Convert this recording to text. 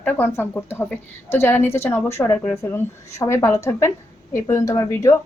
Confirm করতে হবে। তো যারা নিতে চান অবশ্যই অর্ডার করে ফেলুন। সবাই ভালো থাকবেন। এই পর্যন্ত আমার ভিডিও।